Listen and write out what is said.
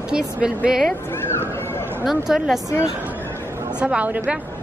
كيس بالبيت، ننطر لصير 7:15.